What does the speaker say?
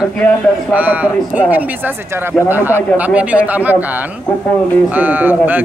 Sekian dan selamat beristirahat. Mungkin bisa secara bertahap, tapi diutamakan kumpul di sini. Terima kasih.